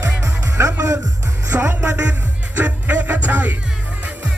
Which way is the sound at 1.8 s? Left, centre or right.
Right.